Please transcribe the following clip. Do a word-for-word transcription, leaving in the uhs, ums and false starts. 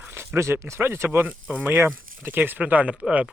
Друзі, насправді це було моє таке експериментальне е,